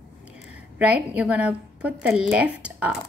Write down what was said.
Right, you're going to put the left up.